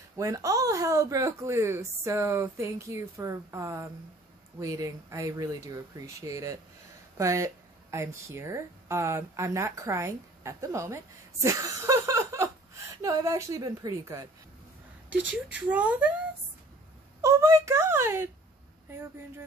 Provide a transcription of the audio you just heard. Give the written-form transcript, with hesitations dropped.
When all hell broke loose. So thank you for waiting. I really do appreciate it. But I'm here. I'm not crying at the moment. So no, I've actually been pretty good. Did you draw this? Oh my god! I hope you enjoyed.